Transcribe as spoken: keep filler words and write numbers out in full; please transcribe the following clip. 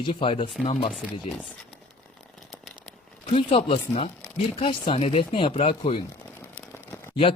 Faydasından bahsedeceğiz. Kül tablasına birkaç tane defne yaprağı koyun. Yakın.